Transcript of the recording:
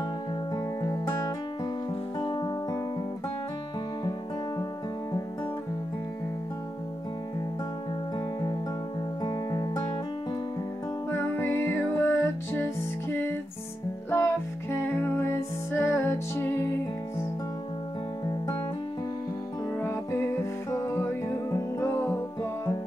When we were just kids, life came with such ease. Right before you know what.